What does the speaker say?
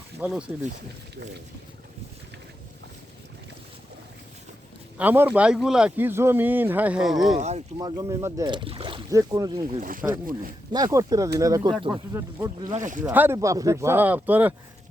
ভালো সেল হইছে। আমার ভাইগুলা কি জমিন, হায় হায় রে। আর তোমার জমির মধ্যে যে কোনো জিনিস হইব, যে কোনো। না করতে রাজি না, এরা করতো। বোর্ড লাগাইছিলা। আরে বাপ রে বাপ, তোরা।